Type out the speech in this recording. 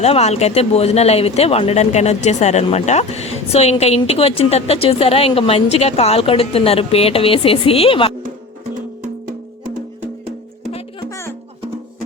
వాళ్ళకైతే భోజనాలు అయితే వండడానికైనా వచ్చేసారనమాట. సో ఇంకా ఇంటికి వచ్చిన తర్వాత చూసారా, ఇంకా మంచిగా కాలు కడుగుతున్నారు పీట వేసేసి.